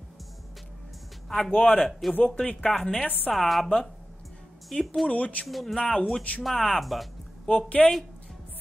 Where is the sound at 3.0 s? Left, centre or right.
Left.